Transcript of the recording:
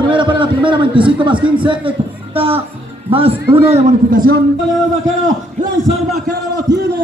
Primera para la primera, 25 más 15, más 1 de bonificación. El vaquero, lanza el vaquero, lo tiene.